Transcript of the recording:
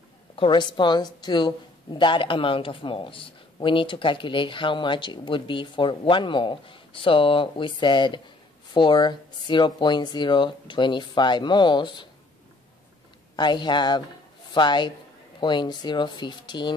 Corresponds to that amount of moles. We need to calculate how much it would be for 1 mole. So we said for 0.025 moles, I have 5.015.